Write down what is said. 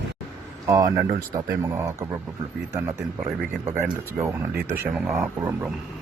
Nandun sa tatay, mga kabrom, lapitan natin para ibigay pagkain. Let's go. Nandito siya, mga kabrom.